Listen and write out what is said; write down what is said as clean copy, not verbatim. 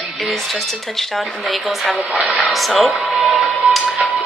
It is just a touchdown and the Eagles have a ball now. So.